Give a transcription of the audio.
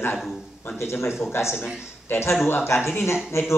หน้าดู มันก็จะไม่โฟกัสใช่ไหมแต่ถ้าดูอาการที่นี่เนี่ยในตัว